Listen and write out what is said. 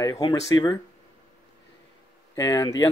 Home receiver, and the